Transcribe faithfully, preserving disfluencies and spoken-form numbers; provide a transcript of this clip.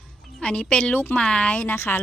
อันนี้เป็นลูกไม้นะคะ